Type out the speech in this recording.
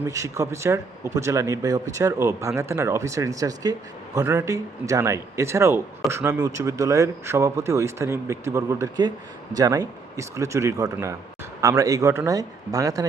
শিক্ষা অফিসার, উপজেলা নির্বাহী অফিসার ও ভাঙ্গা থানার অফিসার ইনচার্জকে ঘটনাটি জানাই। এছাড়াও সুনামি উচ্চ বিদ্যালয়ের সভাপতি ও স্থানীয় ব্যক্তিবর্গদেরকে জানাই স্কুলে চুরির ঘটনা। আমরা এই ঘটনায় ভাঙ্গা থানায়।